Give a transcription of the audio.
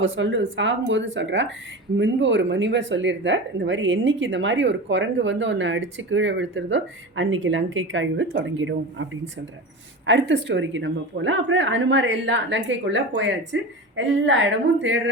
சாகும்போது சொல்கிறா, முன்பு ஒரு முனிவர் சொல்லியிருந்தார், இந்த மாதிரி என்னைக்கு இந்த மாதிரி ஒரு குரங்கு வந்து ஒன்றை அடித்து கீழே விழுத்துறதோ அன்னைக்கு லங்கை கழிவு தொடங்கிடும் அப்படின்னு சொல்கிறார். அடுத்த ஸ்டோரிக்கு நம்ம போகலாம். அப்புறம் அனுமார் எல்லாம் லங்கைக்குள்ளே போயாச்சு, எல்லா இடமும் தேடுற.